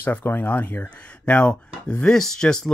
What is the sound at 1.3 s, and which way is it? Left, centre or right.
Speech, centre.